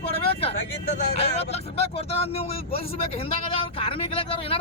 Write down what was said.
ಕೊಡ್ಬೇಕು. 50 ಲಕ್ಷ ರೂಪಾಯಿ ಕೊಡ್ತಾರ ಅಂತ ನೀವು ಘೋಷಿಸ್ಬೇಕು. ಹಿಂದಾಗಡೆ ಅವ್ರು ಕಾರ್ಮಿಕ ಇಲಾಖೆದವ್ರು ಏನಾರು.